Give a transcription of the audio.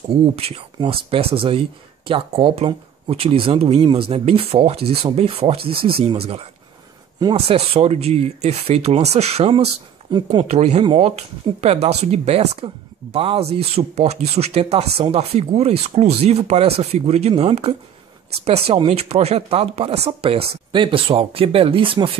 Sculpt, algumas peças aí que acoplam utilizando ímãs, né? Bem fortes, e são bem fortes esses ímãs, galera. Um acessório de efeito lança-chamas, um controle remoto, um pedaço de beskar, base e suporte de sustentação da figura, exclusivo para essa figura dinâmica, especialmente projetado para essa peça. Bem, pessoal, que belíssima figura.